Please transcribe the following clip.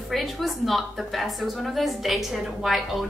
The fridge was not the best. It was one of those dated white old